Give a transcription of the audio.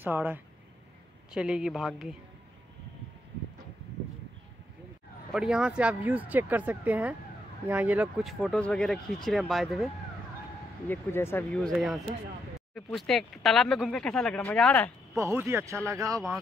साड़ा है, चलेगी भाग गई। और यहाँ से आप व्यूज़ चेक कर सकते हैं। यहाँ ये लोग कुछ फ़ोटोज़ वगैरह खींच रहे हैं। By the way ये कुछ ऐसा व्यूज़ है यहाँ से। पूछते हैं तालाब में घूम के कैसा लग रहा है, मज़ा आ रहा है? बहुत ही अच्छा लगा। वहाँ।